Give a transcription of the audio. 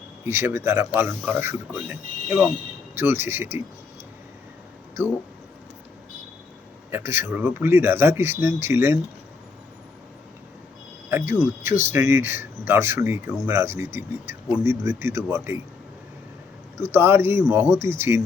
হিসেবে তারা পালন করা শুরু করলেন এবং চলছে সেটি। তো একটা সর্বপল্লী রাধাকৃষ্ণন ছিলেন একজন উচ্চ শ্রেণীর দার্শনিক এবং রাজনীতিবিদ, পণ্ডিত ব্যক্তি তো বটেই। তো তার যেই মহতি চিন্তা।